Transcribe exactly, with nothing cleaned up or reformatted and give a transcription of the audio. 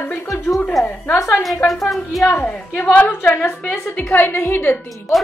बिल्कुल झूठ है। नासा ने कंफर्म किया है कि wall of China space से दिखाई नहीं देती और।